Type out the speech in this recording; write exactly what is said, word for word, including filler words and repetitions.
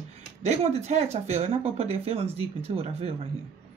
They're gonna detach, I feel. They're not gonna put their feelings deep into it, I feel right here.